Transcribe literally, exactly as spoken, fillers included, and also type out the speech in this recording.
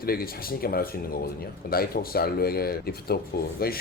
들에게 자신 있게 말할 수 있는 거거든요. 나이톡스, 알로에, 리프트오프. 그러니까.